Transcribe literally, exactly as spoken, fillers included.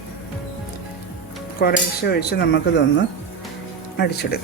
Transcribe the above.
കുറേശ്ശെ ഒഴിച്ച് നമുക്കിതൊന്ന് അടിച്ചെടുക്കാം.